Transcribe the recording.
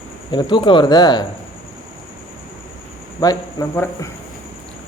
எனக்கு தூக்கம் வருதே, பாய், நான் போகிறேன்.